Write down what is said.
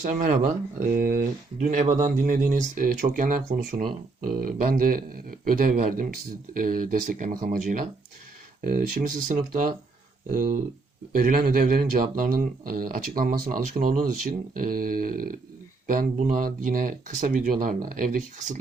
Merhaba. Dün EBA'dan dinlediğiniz çokgenler konusunu ben de ödev verdim sizi desteklemek amacıyla. Şimdi siz sınıfta verilen ödevlerin cevaplarının açıklanmasına alışkın olduğunuz için ben buna yine kısa videolarla evdeki kısıtlı